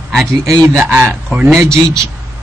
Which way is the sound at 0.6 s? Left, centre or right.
Right.